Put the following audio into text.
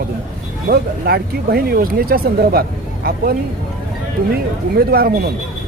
मग लाडकी बहीण योजनेच्या संदर्भात तुम्ही उमेदवार म्हणून.